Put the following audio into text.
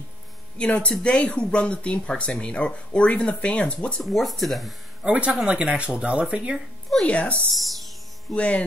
You know, to they who run the theme parks, I mean, or even the fans, what's it worth to them? Are we talking like an actual dollar figure? Well, yes.